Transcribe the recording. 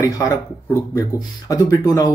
ಪರಿಹಾರ ಹುಡುಕ್ಬೇಕು. ಅದು ಬಿಟ್ಟು ನಾವು.